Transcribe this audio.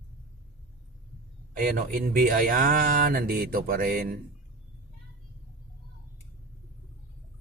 Ayan o, NBI. Ah, nandito pa rin.